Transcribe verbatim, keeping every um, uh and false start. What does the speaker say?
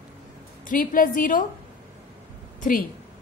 Three plus zero, three.